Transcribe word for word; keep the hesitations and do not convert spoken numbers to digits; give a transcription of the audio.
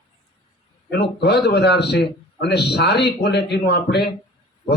એનું કદ વધારશે અને સારી ક્વોલિટીનું આપણે.